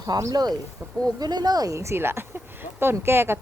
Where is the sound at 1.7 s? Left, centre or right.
Right.